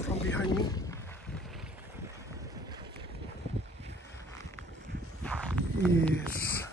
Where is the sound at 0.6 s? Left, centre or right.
Centre.